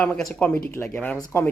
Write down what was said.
আমার কাছে কমেডিক লাগে, আমার কাছে কমেডি।